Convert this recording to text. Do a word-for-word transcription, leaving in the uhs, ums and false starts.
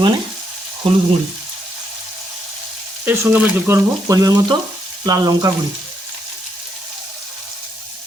মানে হলুদ গুঁড়ি। এর সঙ্গে আমরা যোগ করবো পরিমাণ মতো লাল লঙ্কা গুঁড়ি।